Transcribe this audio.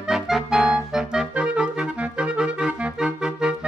(no speech)